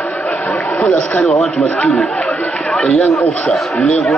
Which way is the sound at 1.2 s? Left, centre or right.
Centre.